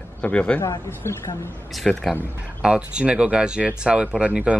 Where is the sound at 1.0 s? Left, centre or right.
Left.